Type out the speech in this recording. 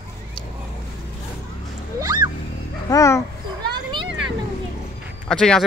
हाँ। अच्छा, यहाँ से।